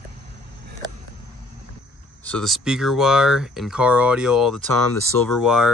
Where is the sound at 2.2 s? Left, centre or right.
Centre.